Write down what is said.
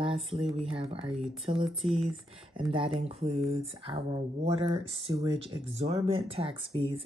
Lastly, we have our utilities, and that includes our water, sewage, exorbitant tax fees.